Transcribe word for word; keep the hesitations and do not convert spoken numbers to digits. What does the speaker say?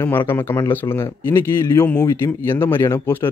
மறக்காம கமெண்ட்ல சொல்லுங்க. இன்னைக்கு Leo movie team எந்த மாதிரியான போஸ்டர்.